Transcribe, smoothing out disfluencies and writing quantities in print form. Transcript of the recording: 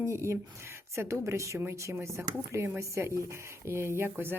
І це добре, що ми чимось захоплюємося і якось.